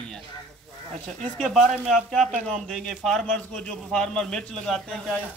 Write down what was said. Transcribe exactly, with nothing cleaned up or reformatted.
है। अच्छा, इसके बारे में आप क्या पैगाम देंगे फार्मर्स को, जो फार्मर मिर्च लगाते हैं, क्या इस?